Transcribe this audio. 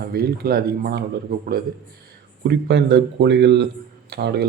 வெயில்கள் அதிகமான அளவில் இருக்கக்கூடாது. குறிப்பாக இந்த கோழிகள், ஆடுகள்.